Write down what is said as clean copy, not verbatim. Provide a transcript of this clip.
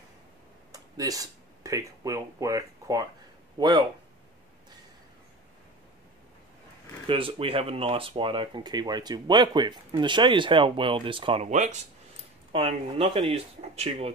This pick will work quite well because we have a nice wide open keyway to work with. And to show you how well this kind of works, I'm not going to use tubular.